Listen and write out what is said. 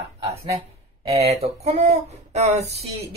ですね。この史